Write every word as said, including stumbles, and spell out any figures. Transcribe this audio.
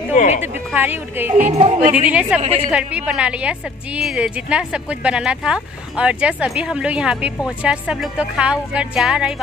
तो मैं तो बुखार ही उठ गई थी। तो दीदी ने सब कुछ घर पे ही बना लिया, सब्जी जितना सब कुछ बनाना था। और जस्ट अभी हम लोग यहाँ पे पहुँचा, सब लोग तो खा होकर जा रहे।